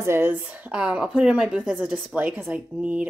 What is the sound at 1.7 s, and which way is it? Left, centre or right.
Speech, centre.